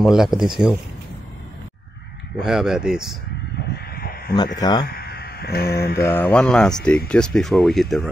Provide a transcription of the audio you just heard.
More lap of this hill. Well, how about this? I'm at the car, and one last dig just before we hit the road.